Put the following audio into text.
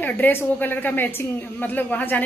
Dress वो colour का matching, मतलब वहाँ जाने।